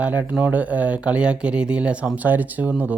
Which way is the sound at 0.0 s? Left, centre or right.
Centre.